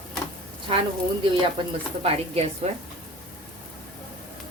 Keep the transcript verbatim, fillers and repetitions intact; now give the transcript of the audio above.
छान होऊन देऊया आपण मस्त बारीक गॅसवर.